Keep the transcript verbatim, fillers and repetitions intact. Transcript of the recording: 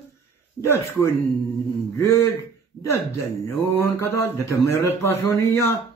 Do të shkojnë në gjyq, do të dënohen këta, do të merret pasunia.